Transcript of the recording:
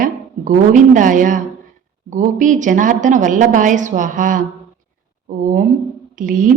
గోవిందాయ గోపీ జనార్దన వల్లభాయ స్వాహ. ఓం క్లీం.